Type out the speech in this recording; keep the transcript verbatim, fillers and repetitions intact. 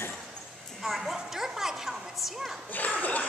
All right, well, dirt bike helmets, yeah.